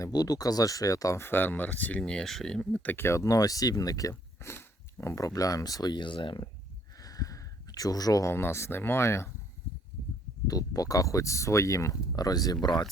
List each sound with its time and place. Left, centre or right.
0.0 s speech: left
1.2 s speech: left; by 2.9 s centre
2.9 s speech: left
4.1 s speech: left
7.0 s a sound: left
8.2 s speech: left
10.4 s speech: left